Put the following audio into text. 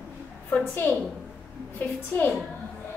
14, 15.